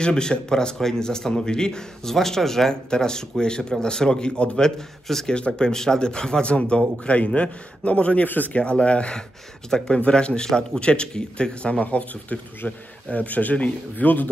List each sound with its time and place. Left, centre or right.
0.0 s a man's voice: left
5.3 s a man's voice: left
9.7 s speech: centre
9.9 s a man's voice: left
11.8 s speech: left